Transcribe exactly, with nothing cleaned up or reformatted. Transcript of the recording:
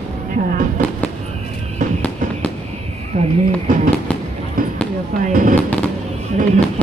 นะคะ ตอนนี้ค่ะ เรือไฟ เร่ง